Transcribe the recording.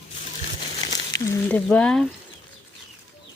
Diba?